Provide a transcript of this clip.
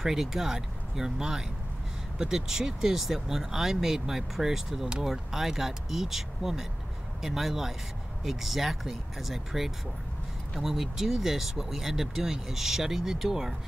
Pray to God, you're mine. But the truth is that when I made my prayers to the Lord, I got each woman in my life exactly as I prayed for. And when we do this, what we end up doing is shutting the door.